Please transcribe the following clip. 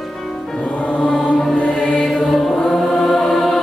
Long lay the world.